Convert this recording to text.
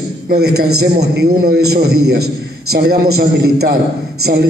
No descansemos ni uno de esos días, salgamos a militar, salgamos.